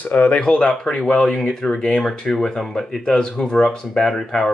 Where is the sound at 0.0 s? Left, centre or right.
Left.